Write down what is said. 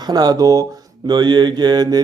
하나도 너희에게.